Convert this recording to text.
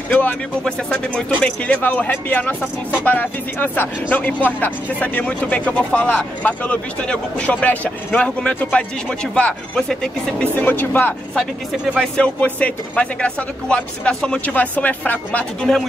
Meu amigo, você sabe muito bem que levar o rap é a nossa função para a vizinhança. Não importa, você sabe muito bem que eu vou falar, mas pelo visto o nego puxou brecha. Não é argumento pra desmotivar, você tem que sempre se motivar. Sabe que sempre vai ser o conceito, mas é engraçado que o ápice da sua motivação é fraco. Mato do mesmo.